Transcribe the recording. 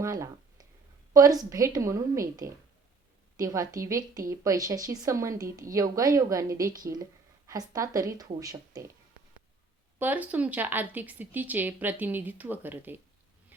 तुम्हाला पर्स भेट म्हणून मिळते तेव्हा ती व्यक्ती पैशाशी संबंधित योगायोगाने देखील हस्तांतरित होऊ शकते. पर्स तुमच्या आर्थिक स्थितीचे प्रतिनिधित्व करते.